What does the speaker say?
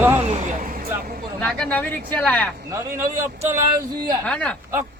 યાર, એટલે આપવું પડે. લાગે નવી રિક્ષા લાયા. નવી નવી હપ્તો લાવ્યો છું યાર. હા ને.